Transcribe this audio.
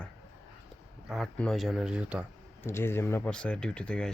8-9 জনের জুতা, যে যেমন পারছে ডিউটি থেকে।